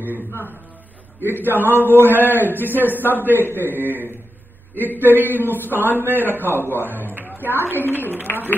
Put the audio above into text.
हैं। एक जहां वो है जिसे सब देखते हैं, एक तेरी मुस्कान में रखा हुआ है। क्या कहने।